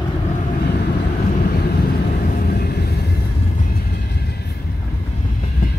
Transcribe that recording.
(no speech)